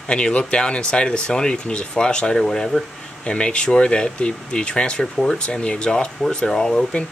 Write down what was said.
And you look down inside of the cylinder, you can use a flashlight or whatever, and make sure that the transfer ports and the exhaust ports, they're all open.